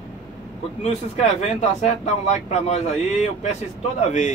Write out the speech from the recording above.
Continue se inscrevendo, tá certo? Dá um like pra nós aí, eu peço isso toda vez.